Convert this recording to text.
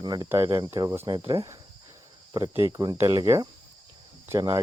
ನಡೀತಾ ಇದೆ ಅಂತ ಹೇಳ್ಬೋದು ಸ್ನೇಹಿತರೆ. ಪ್ರತಿ ಕ್ವಿಂಟಲ್ಗೆ ಚೆನ್ನಾಗಿ.